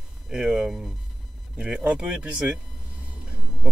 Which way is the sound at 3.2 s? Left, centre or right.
Centre.